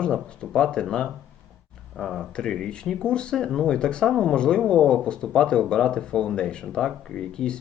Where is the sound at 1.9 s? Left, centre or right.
Centre.